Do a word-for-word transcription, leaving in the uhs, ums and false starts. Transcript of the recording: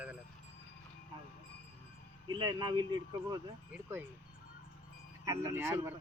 ಆಗಲ್ಲ. ಹೌದಾ? ಇಲ್ಲ, ನಾವು ಇಲ್ಲಿ ಹಿಡ್ಕೋಬಹುದು. ಹಿಡ್ಕೊ ಹಿಂಗೆ. ಅಲ್ಲ. ಮ್ಯಾಗ್.